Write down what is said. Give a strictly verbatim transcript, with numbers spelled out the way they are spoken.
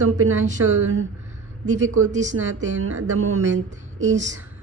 Itong financial difficulties natin at the moment is.